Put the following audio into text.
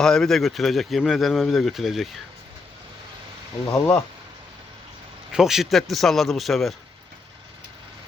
Evi de götürecek. Yemin ederim evi de götürecek. Allah Allah. Çok şiddetli salladı bu sefer.